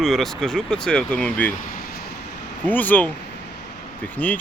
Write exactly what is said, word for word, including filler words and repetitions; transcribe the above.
Розкажу про цей автомобіль. Кузов, технічний.